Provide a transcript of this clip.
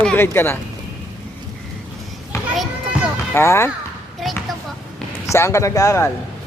Anong grade ka na? Grade 2 po. Ha? Grade 2 po. Saan ka nag-aaral?